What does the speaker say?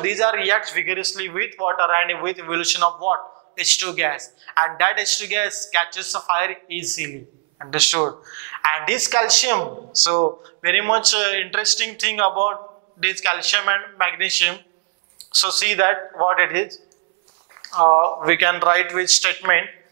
These are reacts vigorously with water and with evolution of what? H2 gas, and that H2 gas catches the fire easily. Understood? And this calcium, so very much interesting thing about this calcium and magnesium. So see that what it is. We can write with statement.